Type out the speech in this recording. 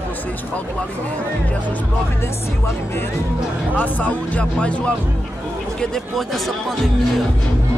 Vocês falta o alimento, que Jesus providencie o alimento, a saúde, a paz e o amor. Porque depois dessa pandemia,